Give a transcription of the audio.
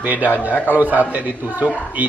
Bedanya kalau sate ditusuk,